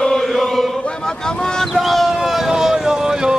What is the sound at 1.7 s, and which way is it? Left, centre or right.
Vehicle, centre.